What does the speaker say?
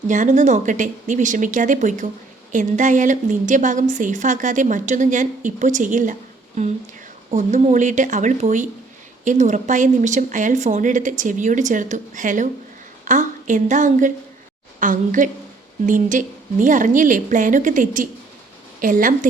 ഞാനൊന്ന് നോക്കട്ടെ, നീ വിഷമിക്കാതെ പോയിക്കോ. എന്തായാലും നിന്റെ ഭാഗം സേഫാക്കാതെ മറ്റൊന്നും ഞാൻ ഇപ്പോൾ ചെയ്യില്ല. ഒന്ന് മൂളിയിട്ട് അവൾ പോയി എന്നുറപ്പായ നിമിഷം അയാൾ ഫോണെടുത്ത് ചെവിയോട് ചേർത്തു. ഹലോ. ആ, എന്താ അങ്കിൾ? അങ്കിൾ, നീ അറിഞ്ഞില്ലേ, പ്ലാനൊക്കെ തെറ്റി. എല്ലാം.